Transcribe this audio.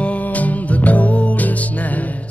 The coldest nights.